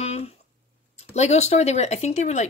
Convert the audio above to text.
Lego store. I think they were like